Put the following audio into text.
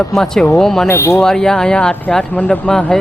મંડપમાં છે હોમ અને ગોવાળિયા અહીંયા આઠે આઠ મંડપમાં છે.